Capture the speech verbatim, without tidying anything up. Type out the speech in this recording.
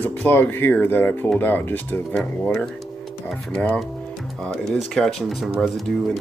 There's a plug here that I pulled out just to vent water uh, for now. Uh, it is catching some residue.